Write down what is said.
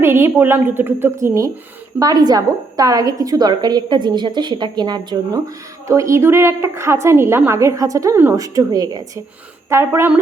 বেরিয়ে পড়লাম জুতো টুতো কিনে বাড়ি যাব। তার আগে কিছু দরকারি একটা জিনিস আছে সেটা কেনার জন্য। তো ইঁদুরের একটা খাঁচা নিলাম, আগের খাঁচাটা নষ্ট হয়ে গেছে। তারপরে আমরা।